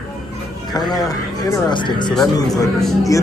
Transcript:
Kind of interesting. So that means that in